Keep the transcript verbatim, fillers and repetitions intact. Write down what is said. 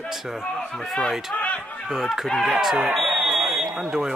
But, uh, I'm afraid Bird couldn't get to it, and Doyle.